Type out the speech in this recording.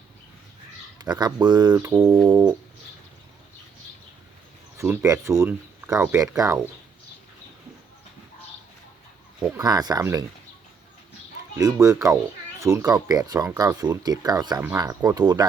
นะครับ เบอร์โทร 080 989 6531 หรือเบอร์เก่า 0982907935 ก็โทรได้